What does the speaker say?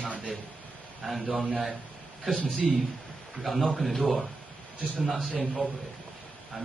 That day. And on Christmas Eve, we got a knock on the door, just in that same property. And